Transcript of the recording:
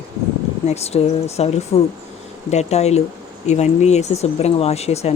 Next surf, డెటాయిల్ ఇవన్నీ వేసి శుభ్రంగా వాష్ చేశాను.